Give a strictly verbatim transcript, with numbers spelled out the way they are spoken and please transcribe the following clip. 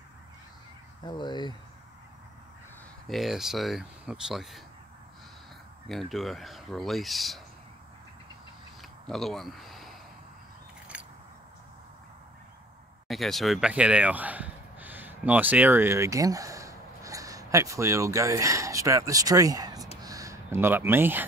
Hello. Yeah, so looks like I'm gonna do a release. Another one. Okay, so we're back at our nice area again. Hopefully it'll go straight up this tree and not up me.